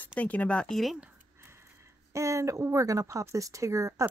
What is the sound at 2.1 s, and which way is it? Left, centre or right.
Speech, right.